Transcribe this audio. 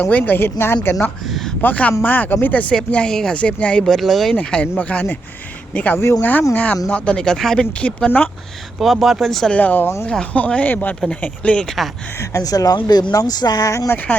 ลางเว็นก็เฮ็ดงานกันเนาะพอค่ำมาก็มีแต่เซฟใหญ่ค่ะเซฟใหญ่เบิดเลยเนี่ยเห็นบ่คะเนี่ย นี่ค่ะวิวงามงามเนาะตอนนี้ก็ถ่ายเป็นคลิปกันเนาะเพราะว่าบอสเพิ่นฉลองค่ะโอ้ยบอสเพิ่นให้เลขค่ะ อันฉลองดื่มน้องช้างนะคะ